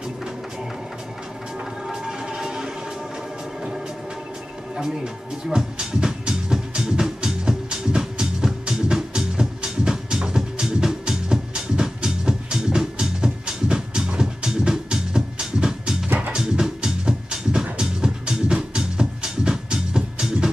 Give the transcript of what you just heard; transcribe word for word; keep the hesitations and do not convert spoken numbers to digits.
I mean, what you